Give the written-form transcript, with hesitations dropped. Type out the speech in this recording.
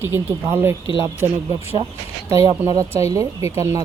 কিন্তু ভালো একটি লাভজনক ব্যবসা, তাই আপনারা চাইলে বেকার না।